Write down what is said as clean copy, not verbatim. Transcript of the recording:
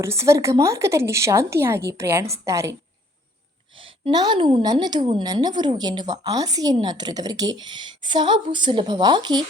ಸ್ವರ್ಗ ಮಾರ್ಗದಲ್ಲಿ ಶಾಂತಿಯಾಗಿ ಪ್ರಯಾಣಿಸುತ್ತಾರೆ. ನಾನು, ನನ್ನದು, ನನ್ನವರು ಎನ್ನುವ ಆಸೆಯನ್ನು ತೊರೆದವರಿಗೆ ಸಾವು ಸುಲಭವಾಗಿ.